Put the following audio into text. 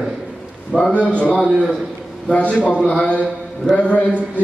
Bible chola liu dachi papula hai Reverend.